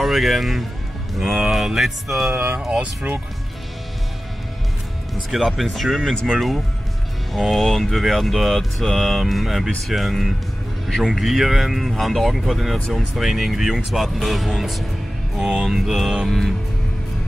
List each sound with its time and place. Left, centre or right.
0.0 s speech: centre
2.3 s speech: right
5.1 s speech: centre
7.3 s speech: centre